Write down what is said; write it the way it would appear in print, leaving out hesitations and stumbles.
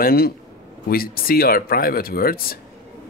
When we see our private words,